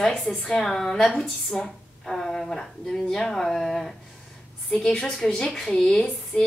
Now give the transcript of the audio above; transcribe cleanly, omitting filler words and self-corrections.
C'est vrai que ce serait un aboutissement, voilà, de me dire c'est quelque chose que j'ai créé,